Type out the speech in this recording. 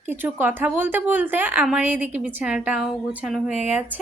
কিছু কথা বলতে বলতে আমার এদিকে বিছানাটাও গোছানো হয়ে গেছে।